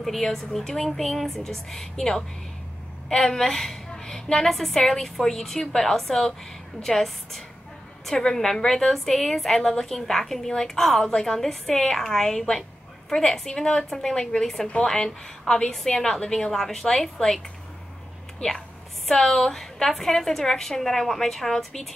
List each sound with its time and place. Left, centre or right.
0.0 s a woman's voice: centre
3.3 s a woman's voice: centre
13.5 s a woman's voice: left
13.8 s a woman's voice: centre
19.0 s a woman's voice: centre